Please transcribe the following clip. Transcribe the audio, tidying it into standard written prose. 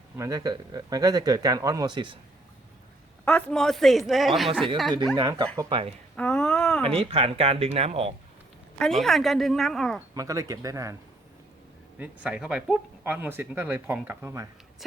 มันก็จะเกิดการออสโมซิส ออสโมซิสเลย ออสโมซิสก็คือดึงน้ำกลับเข้าไป อ๋อ อันนี้ผ่านการดึงน้ำออก อันนี้ผ่านการดึงน้ำออก มันก็เลยเก็บได้นาน นี่ใส่เข้าไปปุ๊บออสโมซิสมันก็เลยพองกลับเข้ามา